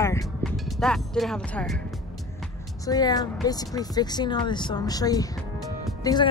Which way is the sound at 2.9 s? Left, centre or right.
Centre.